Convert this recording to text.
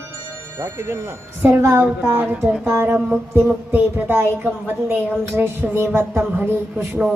સર્વાવતાર ધર્તારમ મુક્તિ મુક્તિ પ્રદાયકમ વંદેહમ શ્રેષ્ઠ દેવત્તમ હરિ કૃષ્ણો.